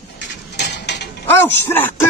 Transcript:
Awc lḥeqq.